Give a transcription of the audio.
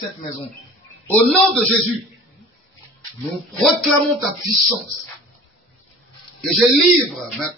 Cette maison. Au nom de Jésus, nous proclamons ta puissance. Et je livre ma